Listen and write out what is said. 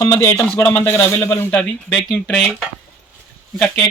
సంబంధి ఐటమ్స్ కూడా మన దగ్గర అవైలబుల్ ఉంటుంది. బేకింగ్ ట్రే, ఇంకా కేక్.